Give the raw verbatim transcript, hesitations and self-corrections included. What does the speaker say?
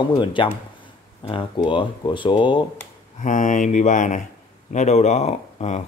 mươi phần trăm à, của của số hai mươi ba này, nó đâu đó à,